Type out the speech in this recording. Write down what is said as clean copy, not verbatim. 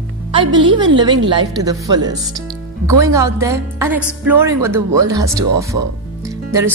I believe in living life to the fullest, going out there and exploring what the world has to offer. There is